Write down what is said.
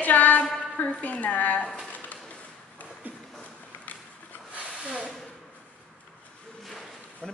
Job proofing that. What do you